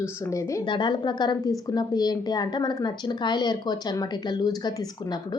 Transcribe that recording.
చూస్తుండేది. దడాల ప్రకారం తీసుకున్నప్పుడు ఏంటి అంటే మనకు నచ్చిన కాయలు ఏరుకోవచ్చు అనమాట ఇట్లా లూజ్గా తీసుకున్నప్పుడు.